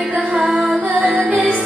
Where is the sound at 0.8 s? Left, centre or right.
Right.